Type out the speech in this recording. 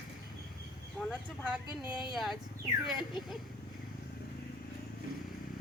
মনে হচ্ছে ভাগ্যে নেই আজ বেল।